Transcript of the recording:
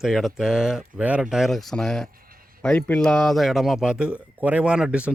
இடத்த வேறு டைரக்ஷனை பைப் இல்லாத இடமா பார்த்து குறைவான டிஸ்டன்ஸ்.